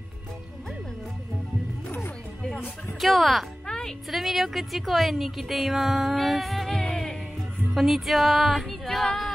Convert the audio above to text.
今日は鶴見緑地公園に来ています。こんにちは。こんにちは。